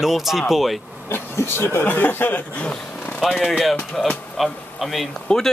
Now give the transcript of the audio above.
Naughty boy. I'm gonna go. I mean, What we're doing?